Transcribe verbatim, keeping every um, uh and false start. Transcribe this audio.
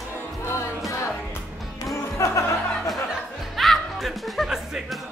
That's sick. That's